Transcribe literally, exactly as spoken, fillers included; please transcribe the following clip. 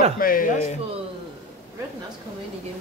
Med Vi har også fået Redden også kommet ind igen.